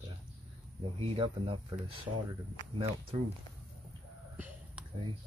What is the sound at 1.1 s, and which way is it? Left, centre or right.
Speech, right.